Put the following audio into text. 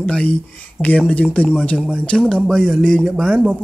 ដៃ game ដែលយើងទិញមកអញ្ចឹងបាទអញ្ចឹងដើម្បីលេងវាបានបង។